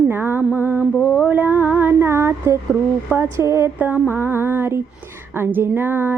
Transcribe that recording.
નામ ભોળાનાથ, કૃપા છે તમારી. અંજના.